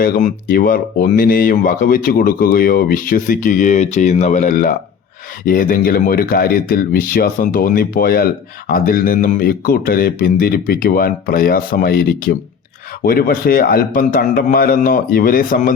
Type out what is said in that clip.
വേഗം ഇവർ ഒന്നിനെയും വകവെച്ചു കൊടുക്കുകയോ വിശ്വസിക്കുകയോ ചെയ്യുന്നവരല്ല. ഏതെങ്കിലും ഒരു കാര്യത്തിൽ വിശ്വാസം തോന്നിപ്പോയാൽ അതിൽ നിന്നും ഇക്കൂട്ടരെ പിന്തിരിപ്പിക്കുവാൻ പ്രയാസമായിരിക്കും. ഒരുപക്ഷെ അല്പം തണ്ടന്മാരെന്നോ ഇവരെ.